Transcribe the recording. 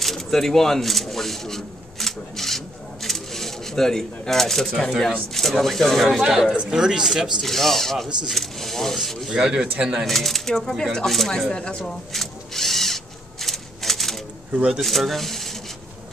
31. 30. All right, so it's counting down. Got another 30 minutes to go. 30 steps to go. Wow, this is a long solution. We gotta do a 10, 9, 8. You'll probably have to optimize that as well. Who wrote this program?